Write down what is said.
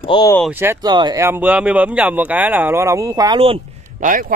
Ồ, chết rồi, em vừa mới bấm nhầm một cái là nó đóng khóa luôn. Đấy, khóa.